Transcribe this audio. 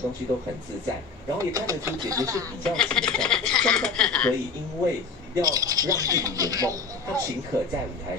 东西都很自在，然后也看得出姐姐是比较紧张，但是她不可以因为要让弟弟圆梦，她宁可在舞台。